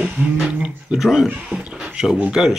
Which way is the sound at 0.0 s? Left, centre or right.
Centre.